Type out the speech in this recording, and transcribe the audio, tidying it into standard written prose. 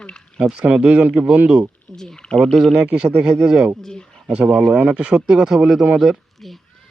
হাফসখানা। দুইজন কি বন্ধু? জি। আবার দুইজন একই সাথে খাইতে যাও? জি। আচ্ছা ভালো। এখন একটা সত্যি কথা বলি তোমাদের। জি।